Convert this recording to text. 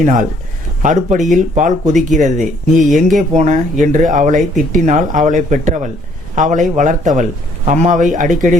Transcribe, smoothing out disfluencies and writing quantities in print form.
அடுப்படியில் பால் கொதிக்கிறது, நீ எங்கே போன என்று அவளை திட்டினாள். அவளை பெற்றவள், அவளை வளர்த்தவள். அம்மாவை அடிக்கடி.